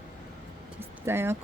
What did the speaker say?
Diaconal.